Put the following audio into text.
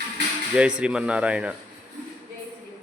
Jai Srimannarayana.